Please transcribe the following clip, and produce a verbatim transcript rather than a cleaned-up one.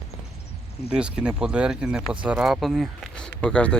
Диски не подерті, не поцарапані. Ви кажете,